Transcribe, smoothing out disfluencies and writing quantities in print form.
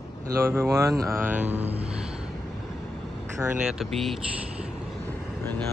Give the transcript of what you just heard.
Hello everyone, I'm currently at the beach right now.